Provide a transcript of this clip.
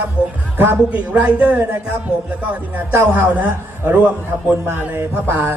ผมคาบุกิไรเดอร์นะครับผมแล้วก็ทีมงานเจ้าเฮานะฮะร่วมทำบุญมาในพระป่า